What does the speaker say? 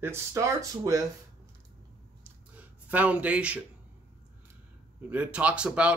It starts with foundation. It talks about